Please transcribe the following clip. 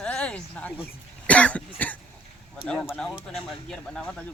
એ ના બનાવો બનાવો તો ને એમ 11 બનાવવા તો હજુ.